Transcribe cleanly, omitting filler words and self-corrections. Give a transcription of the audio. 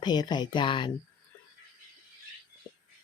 เทใส่จาน